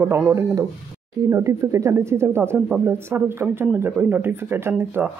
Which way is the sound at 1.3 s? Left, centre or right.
Right.